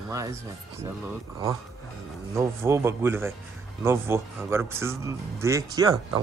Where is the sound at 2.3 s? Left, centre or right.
Centre.